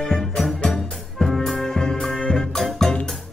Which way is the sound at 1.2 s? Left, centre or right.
Centre.